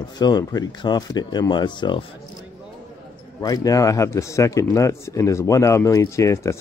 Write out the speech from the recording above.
I'm feeling pretty confident in myself. Right now I have the second nuts, and there's 1 out of a million chance that